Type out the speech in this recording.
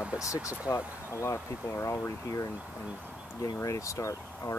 But 6 o'clock, a lot of people are already here and getting ready to start.